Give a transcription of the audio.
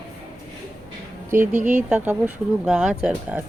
যেদিকেই তাকাবো শুধু গাছ আর গাছ।